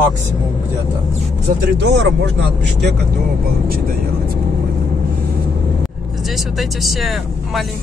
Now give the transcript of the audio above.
Максимум где-то. За 3 доллара можно от Бишкека до Балыкчи доехать спокойно. Здесь вот эти все маленькие.